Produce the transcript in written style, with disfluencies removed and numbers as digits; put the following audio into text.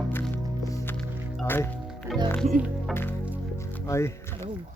Hi. Hello. Hi. Hello.